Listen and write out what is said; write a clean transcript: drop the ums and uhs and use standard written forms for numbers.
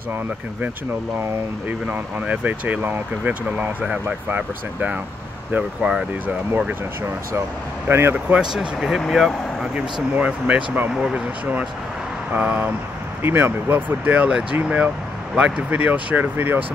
On a conventional loan, even on an FHA loan, conventional loans that have like 5% down, they'll require these mortgage insurance. So got any other questions, you can hit me up. I'll give you some more information about mortgage insurance. Email me, wealthwithdale@gmail.com. Like the video, share the video.